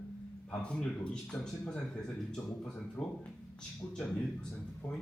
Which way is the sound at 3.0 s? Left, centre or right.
Centre.